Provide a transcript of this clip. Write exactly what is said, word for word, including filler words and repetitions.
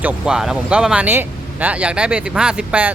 จบกว่านะผมก็ประมาณนี้นะอยากได้เบสสิบห้า สิบแปด